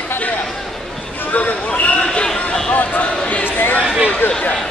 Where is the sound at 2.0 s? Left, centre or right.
Centre.